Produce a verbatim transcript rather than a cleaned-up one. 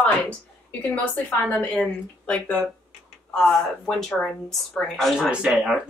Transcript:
Find. You can mostly find them in like the uh, winter and springish I was going to say,